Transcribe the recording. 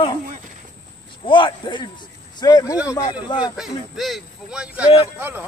Squat, Davis. Said move him out the line. Dave, for one, you got hold on.